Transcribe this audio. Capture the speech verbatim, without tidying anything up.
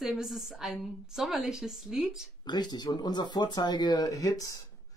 Ist es ein sommerliches Lied. Richtig, und unser Vorzeigehit.